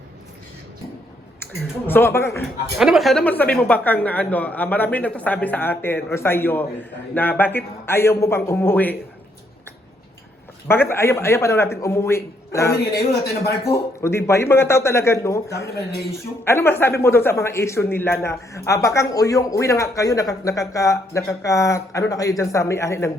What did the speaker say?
So, Bakang, ano masasabi mo, Bakang, na ano, marami nagsasabi sa atin or sa iyo na bakit ayaw mo pang umuwi? Bakit ayaw pa daw natin umuwi? Kami nga na natin ng barko. O di ba? Yung mga tao talaga, no? Dami naman na issue. Ano masasabi mo doon sa mga issue nila na Bakang Oyong, uwi na nga kayo, ano na kayo dyan sa may-ari ng